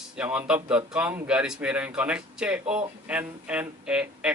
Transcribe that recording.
Youngontop.com/connect CONNEX.